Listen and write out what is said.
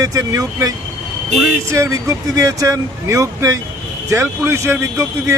দিয়েছেন, নিয়োগ নেই। পুলিশের বিজ্ঞপ্তি দিয়েছেন, নিয়োগ নেই। জেল পুলিশের বিজ্ঞপ্তি দিয়ে।